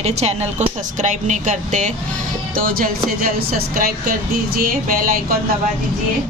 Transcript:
मेरे चैनल को सब्सक्राइब नहीं करते तो जल्द से जल्द सब्सक्राइब कर दीजिए, बेल आइकॉन दबा दीजिए।